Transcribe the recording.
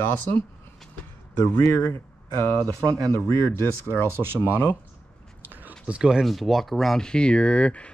Awesome. The rear, the front and the rear discs are also Shimano. Let's go ahead and walk around here.